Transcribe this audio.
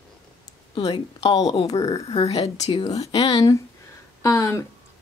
Like all over her head too. And